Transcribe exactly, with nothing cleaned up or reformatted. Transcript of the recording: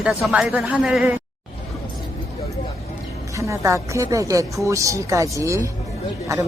저 맑은 하늘. 캐나다 퀘벡의 구시가지 아름.